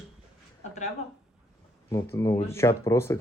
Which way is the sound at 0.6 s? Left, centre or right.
Left.